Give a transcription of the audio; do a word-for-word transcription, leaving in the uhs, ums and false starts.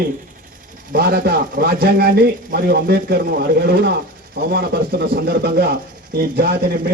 భారత రాజ్యాంగాన్ని మరియు అంబేద్కర్ను అడుగడుగున అవమానపరుస్తున్న సందర్భంగా ఈ జాతిని.